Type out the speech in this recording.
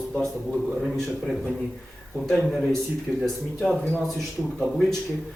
Господарства були раніше придбані контейнери, сітки для сміття 12 штук, таблички.